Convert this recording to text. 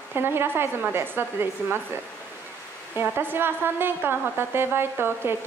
手のひらサイズまで育てていきます。私は3年間ホタテバイトを経験。